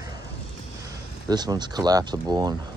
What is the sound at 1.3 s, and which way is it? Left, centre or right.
Speech, centre.